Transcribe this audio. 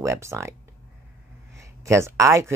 Website. Because I could.